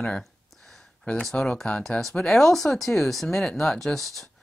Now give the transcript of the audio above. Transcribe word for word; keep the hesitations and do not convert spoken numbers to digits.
Winner for this photo contest. But I also, too, submit it not just